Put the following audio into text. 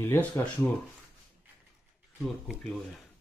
Не леска, а шнур. Шнур купил я.